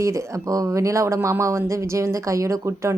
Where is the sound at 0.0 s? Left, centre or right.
Right.